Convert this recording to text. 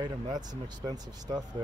Item. That's some expensive stuff there.